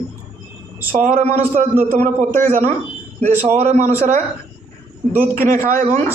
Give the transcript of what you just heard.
শহরের মানুষ তো তোমরা প্রত্যেকেই জানো যে শহরের মানুষেরা দুধ কিনে খায় এবং।